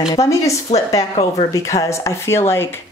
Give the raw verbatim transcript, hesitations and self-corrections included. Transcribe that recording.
Let me just flip back over because I feel like